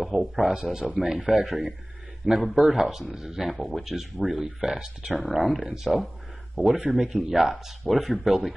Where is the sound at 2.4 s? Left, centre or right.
Centre.